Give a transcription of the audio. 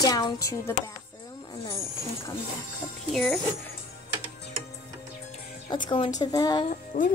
Down to the bathroom, and then it can come back up here. Let's go into the living